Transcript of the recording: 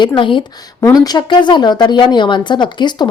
नाहीत. म्हणून शक्य झालं तर या नियमांचं नक्कीच तुम्हाला.